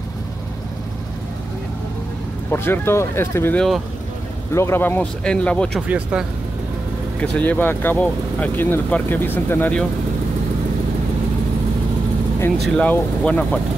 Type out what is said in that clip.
Por cierto, este video lo grabamos en la Vocho Fiesta que se lleva a cabo aquí en el Parque Bicentenario en Silao, Guanajuato.